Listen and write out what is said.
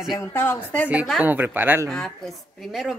Preguntaba usted, ¿verdad? Sí, cómo prepararlo. Ah, pues primero.